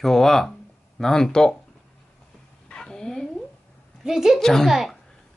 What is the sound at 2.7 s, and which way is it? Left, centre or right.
Dog, centre.